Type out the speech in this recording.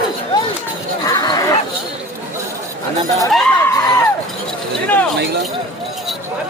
మైక్లో.